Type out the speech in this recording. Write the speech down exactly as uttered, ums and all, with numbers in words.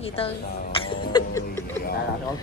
Dì Tư.